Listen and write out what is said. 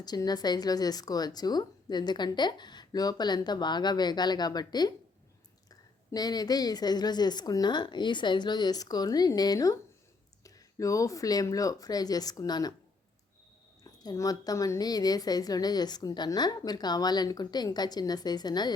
చిన్న సైజులో చేసుకోవచ్చు, ఎందుకంటే లోపలంతా బాగా వేగాలి కాబట్టి. నేనైతే ఈ సైజులో చేసుకున్నా. ఈ సైజులో చేసుకొని నేను లో ఫ్లేమ్లో ఫ్రై చేసుకున్నాను. మొత్తం అన్నీ ఇదే సైజులోనే చేసుకుంటాను. మీరు కావాలనుకుంటే ఇంకా చిన్న సైజ్ అయినా.